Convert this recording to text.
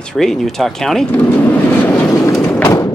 In Utah County.